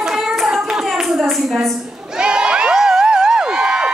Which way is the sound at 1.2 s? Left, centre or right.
Centre.